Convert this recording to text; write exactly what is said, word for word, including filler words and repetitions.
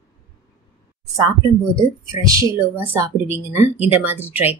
சாப்பிடும்போது ஃப்ரெஷ் எல்லோவாக சாப்பிடுவீங்கன்னா இந்த மாதிரி ட்ரை.